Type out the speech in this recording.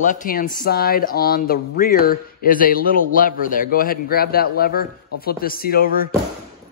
Left-hand side on the rear is a little lever there. Go ahead and grab that lever. I'll flip this seat over.